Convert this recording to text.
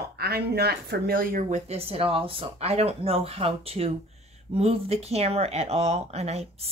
I'm not familiar with this at all, so I don't know how to move the camera at all, and I